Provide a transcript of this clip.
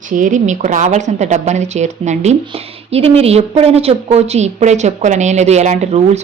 చేరి మీకు రావాల్సినంత డబ్బు అనేది చేరుతుందండి. ఇది మీరు ఎప్పుడైనా చెప్పుకోవచ్చు, ఇప్పుడే చెప్పుకోవాలని ఏం లేదు, ఎలాంటి రూల్స్.